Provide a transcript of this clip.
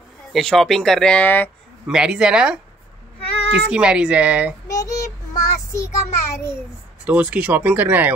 ये शॉपिंग कर रहे हैं। मैरिज है ना? हाँ। किसकी मैरिज है? मेरी मासी का मैरिज। तो उसकी शॉपिंग करने आए हो?